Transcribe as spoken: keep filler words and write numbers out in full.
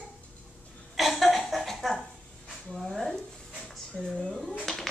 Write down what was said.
One, two.